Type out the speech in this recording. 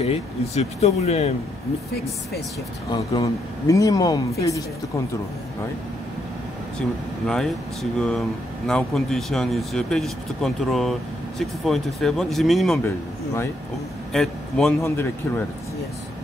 Is PWM. Fixed phase shift. 그러면 minimum phase shift control, right? 지금 right? 지금 now condition is phase shift control 6.7 is minimum value, right? At 100 kHz. Yes.